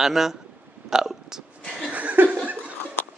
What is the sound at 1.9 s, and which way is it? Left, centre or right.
Laughter, right.